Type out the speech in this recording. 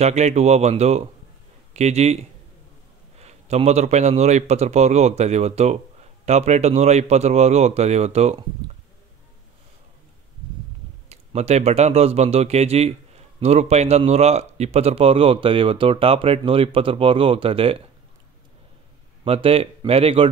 Chocolate ಹೂವು ಬಂದು KG 90 ರೂಪಾಯಿಂದ 120 ರೂಪಾಯಿವರೆಗೂ ಹೋಗ್ತಾಯಿದೆ ಇವತ್ತು. ಟಾಪ್ ರೇಟು 120 ರೂಪಾಯಿವರೆಗೂ ಹೋಗ್ತಾಯಿದೆ ಇವತ್ತು. ಮತ್ತು ಬಟನ್ ರೋಸ್ ಬಂದು ಕೆಜಿ 100 ರೂಪಾಯಿಂದ 120 ರೂಪಾಯಿವರೆಗೂ ಹೋಗ್ತಾಯಿದೆ ಇವತ್ತು. ಟಾಪ್ ರೇಟ್ 120 ರೂಪಾಯಿವರೆಗೂ ಹೋಗ್ತಾಯಿದೆ. ಮತ್ತು ಮ್ಯಾರಿಗೋಲ್ಡ್.